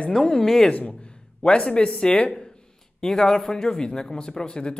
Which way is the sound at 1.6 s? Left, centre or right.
Left.